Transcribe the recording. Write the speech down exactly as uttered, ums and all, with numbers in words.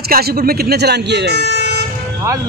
काशीपुर में कितने चालान किए गए? आज।